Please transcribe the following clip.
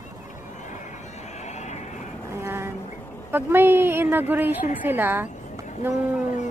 Ayan. Pag may inauguration sila, nung